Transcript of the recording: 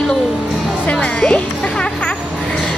ลุงใช่ไหม